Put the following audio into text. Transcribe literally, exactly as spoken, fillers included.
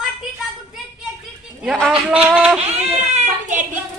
Dit, aku dit, dit, dit. Ya Allah.